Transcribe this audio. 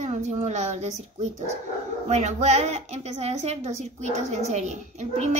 En un simulador de circuitos. Bueno, voy a empezar a hacer dos circuitos en serie. El primero.